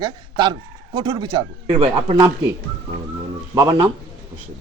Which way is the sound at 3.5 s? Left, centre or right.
Centre.